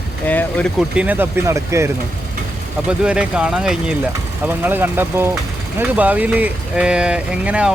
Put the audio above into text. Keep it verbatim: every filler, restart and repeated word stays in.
ഒരു കുട്ടീനെ തപ്പി നടക്കുകയായിരുന്നു. അപ്പോൾ ഇതുവരെ കാണാൻ കഴിഞ്ഞില്ല. അപ്പോൾ നിങ്ങൾ കണ്ടപ്പോൾ നിങ്ങൾക്ക് ഭാവിയിൽ എങ്ങനെ?